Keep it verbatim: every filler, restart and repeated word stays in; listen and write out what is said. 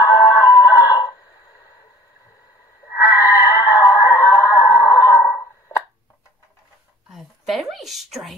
A very strange.